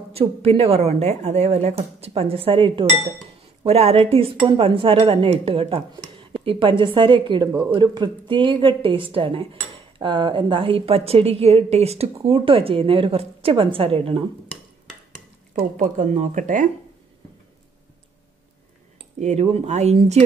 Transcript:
കുറച്ച് ഉപ്പിന്റെ കുറവുണ്ട്, അതേപോലെ കുറച്ച് പഞ്ചസാര ഇട്ട് കൊടുത്ത് ഒരു അര ടീസ്പൂൺ പഞ്ചസാര തന്നെ ഇട്ട് കേട്ടോ. ഈ പഞ്ചസാരയൊക്കെ ഇടുമ്പോൾ ഒരു പ്രത്യേക ടേസ്റ്റാണ്. എന്താ ഈ പച്ചടിക്ക് ടേസ്റ്റ് കൂട്ടുക ചെയ്യുന്നത്. ഒരു കുറച്ച് പഞ്ചസാര ഇടണം. ഇപ്പോൾ ഉപ്പൊക്കെ ഒന്ന് നോക്കട്ടെ. എരിവും ആ ഇഞ്ചി.